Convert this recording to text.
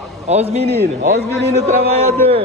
Ó os meninos trabalhadores.